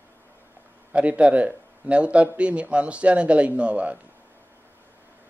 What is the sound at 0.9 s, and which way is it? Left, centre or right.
A man's voice, centre.